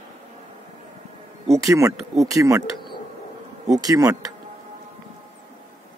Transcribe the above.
Ukhimath, Ukhimath, Ukhimath.